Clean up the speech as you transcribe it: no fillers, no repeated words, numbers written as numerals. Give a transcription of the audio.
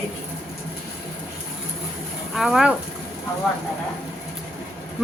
అవావ్. అవ్వ అంటారా?